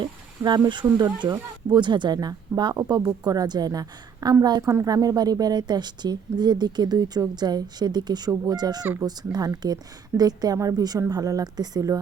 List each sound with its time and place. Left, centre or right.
0.0 s a woman's voice: right
4.6 s a woman's voice: right